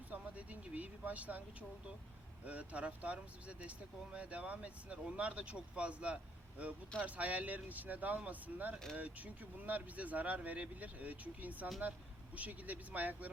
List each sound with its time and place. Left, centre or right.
0.1 s speech: right